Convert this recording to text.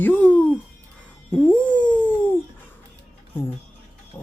Woo! Woo! Oh.